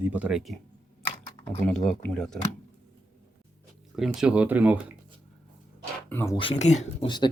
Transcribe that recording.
Дві батарейки або на два акумулятори. Крім цього, отримав навушники ось такі.